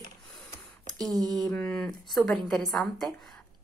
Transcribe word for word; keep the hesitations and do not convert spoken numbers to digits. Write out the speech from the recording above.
Y mmm, súper interesante.